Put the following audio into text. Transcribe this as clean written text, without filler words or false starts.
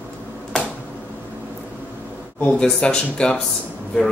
Pull the suction cups very